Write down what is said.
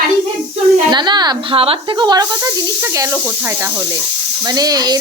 না না, ভাবার থেকেও বড় কথা জিনিসটা গেল কোথায় তাহলে, মানে।